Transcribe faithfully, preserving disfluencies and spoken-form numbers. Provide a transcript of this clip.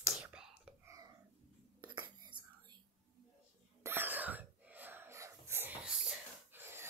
Cupid. Look at this eye.